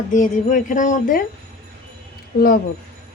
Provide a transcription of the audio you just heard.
দিয়ে দিব এখানের মধ্যে লবণ।